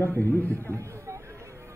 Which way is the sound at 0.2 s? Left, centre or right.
Left.